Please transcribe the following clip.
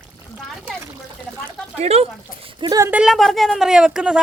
കിടു കിടു എന്തെല്ലാം പറഞ്ഞതെന്നറിയാ വെക്കുന്ന.